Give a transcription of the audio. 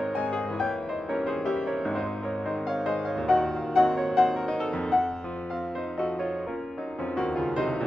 (no speech)